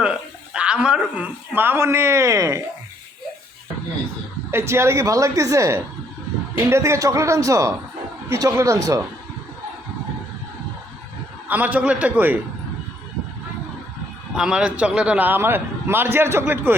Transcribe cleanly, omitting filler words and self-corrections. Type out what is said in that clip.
আমার মামনি, এই চেয়ারে কি ভালো লাগতেছে? ইন্ডিয়া থেকে চকলেট আনছো? কি চকলেট আনছো? আমার চকলেটটা কই? আমার চকলেট না, আমার মার্জিয়ার চকলেট কই?